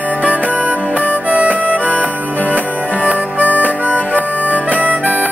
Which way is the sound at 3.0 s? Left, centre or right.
Right.